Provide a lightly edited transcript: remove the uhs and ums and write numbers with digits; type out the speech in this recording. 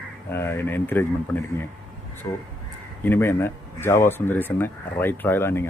என்னை என்கரேஜ்மெண்ட் பண்ணியிருக்கீங்க. ஸோ இனிமேல் என்ன ஜாவா சுந்தரேசனை ரைட் ராயலாக நீங்கள்.